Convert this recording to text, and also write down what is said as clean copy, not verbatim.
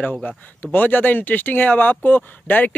होगा। तो बहुत ज़्यादा इंटरेस्टिंग है। अब आपको डायरेक्ट।